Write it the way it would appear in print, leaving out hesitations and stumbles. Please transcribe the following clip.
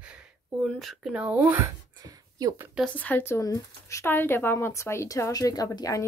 Und genau, jupp, das ist halt so ein Stall, der war mal zweietagig, aber die eine